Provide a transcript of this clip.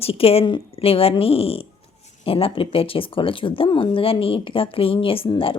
Chicken లివర్ని ఎలా prepare చేసుకోవాలో చూద్దాం. ముందుగా నీట్గా క్లీన్ చేసిన తర్వాత.